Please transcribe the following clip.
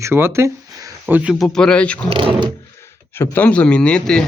Оцю поперечку, щоб там замінити.